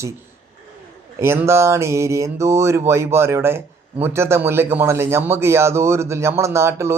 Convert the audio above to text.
എന്താണ് ഏരിയ, എന്തോ ഒരു വൈബാണ് ഇവിടെ. മുറ്റത്തെ മുല്ലക്ക് മണല്ലേ. ഞമ്മക്ക് യാതൊരു ഇതില്ല. നമ്മളെ നാട്ടിൽ.